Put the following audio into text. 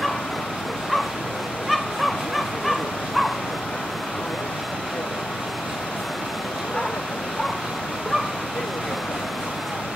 (no speech)